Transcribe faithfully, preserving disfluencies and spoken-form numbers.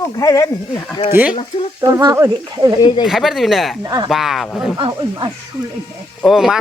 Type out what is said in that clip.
খাইবে না। কি? তোর মা ওই খাইবে। খাইবার দিবি না? বাবা। তোর মা ওই মাছ শুলে। ও মা।